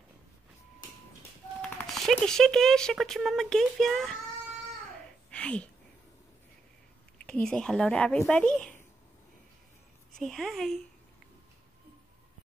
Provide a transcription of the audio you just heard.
Shake it, shake it, shake what your mama gave ya. Hi. Can you say hello to everybody? Say hi.